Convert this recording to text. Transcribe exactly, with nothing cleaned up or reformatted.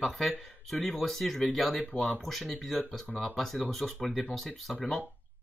Parfait. Ce livre aussi, je vais le garder pour un prochain épisode parce qu'on n'aura pas assez de ressources pour le dépenser tout simplement.